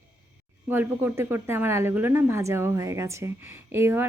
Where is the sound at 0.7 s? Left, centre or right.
Centre.